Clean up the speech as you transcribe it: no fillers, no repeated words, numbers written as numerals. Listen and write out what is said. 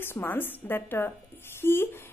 Months that he